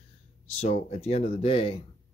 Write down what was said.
So at the end of the day,